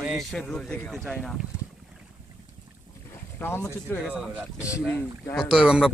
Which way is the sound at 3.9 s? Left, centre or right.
Left.